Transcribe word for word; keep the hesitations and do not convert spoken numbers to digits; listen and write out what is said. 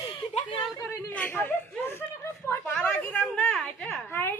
খেয়াল করিনি আগে। পাড়া গ্রাম না এটা। হায়।